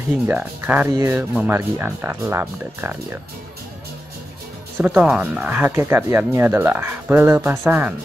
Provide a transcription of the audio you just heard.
Hingga karya memargi antar labda karya. Semeton, hakikat yadnya adalah pelepasan.